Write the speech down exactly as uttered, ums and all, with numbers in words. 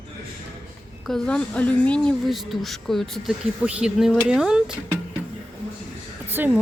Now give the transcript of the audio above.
Казан алюмінієвий з дужкою. Це такий похідний варіант. Цей.